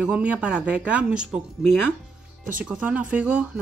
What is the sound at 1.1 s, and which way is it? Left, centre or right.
Speech, right.